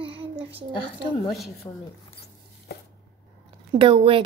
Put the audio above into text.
I love you. Too mushy for me. The